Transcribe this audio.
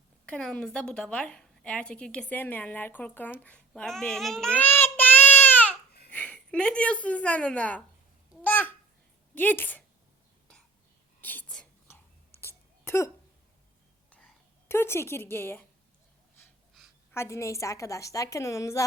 Kanalımızda bu da var. Eğer çekirge sevmeyenler, korkanlar beğenebilir. Ne diyorsun sen ona? Git. Git. Git. Tüh. Tüh çekirgeye. Hadi neyse arkadaşlar, kanalımıza